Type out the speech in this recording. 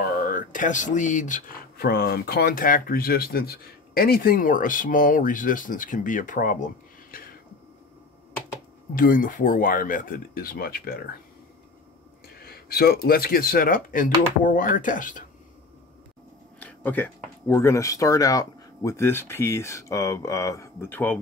Our test leads, from contact resistance, anything where a small resistance can be a problem. Doing the 4-wire method is much better. So let's get set up and do a 4-wire test. Okay, we're going to start out with this piece of the 12